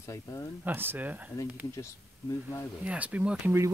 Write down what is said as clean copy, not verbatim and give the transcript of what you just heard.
Say burn. That's it. And then you can just move them over. Yeah, it's been working really well.